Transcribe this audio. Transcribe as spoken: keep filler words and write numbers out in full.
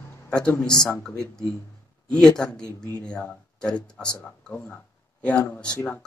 පැතුම් නිස්සංක වෙද්දී ඊයේ තරගයේ වීරයා චරිත් අසලංක වුණා. ඒ අනුව ශ්‍රී ලංකා.